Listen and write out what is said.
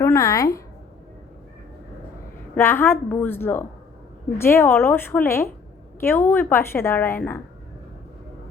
ঘটনায় রাহাত বুঝল যে অলস হলে কেউই পাশে দাঁড়ায় না।